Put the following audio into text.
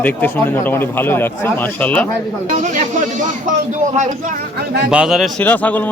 দেখতে শুনতে মোটামুটি ভালোই লাগছে মাশাআল্লাহ। বাজারের সেরা ছাগল।